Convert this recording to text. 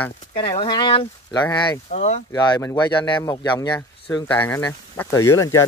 Cái này loại 2 anh. Loại 2. Ừ. Rồi mình quay cho anh em một vòng nha. Xương tàn anh em, bắt từ dưới lên trên.